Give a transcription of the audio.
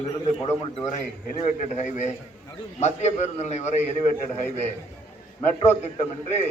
இருந்து குடமுருட்டி வரை elevated highway, மத்திய பேருந்து நிலையம் வரை elevated highway, metro திட்டம் என்று.